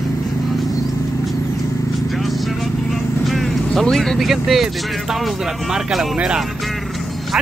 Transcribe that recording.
Saluditos, mi gente, desde Establos de la comarca lagunera.